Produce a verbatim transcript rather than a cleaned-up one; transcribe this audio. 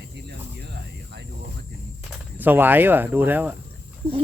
ที่เรื่องเยอะอะเดี๋ยวคอยดูว่าถึง สวายว่ะ ดูแล้วอะ